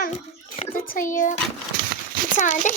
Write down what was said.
Şu detayı. Bir tane de.